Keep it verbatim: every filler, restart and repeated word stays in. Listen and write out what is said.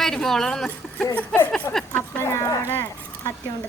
വരുമോളാണെന്ന്. അപ്പൊ ഞാൻ അവിടെ കത്തി കൊണ്ട്.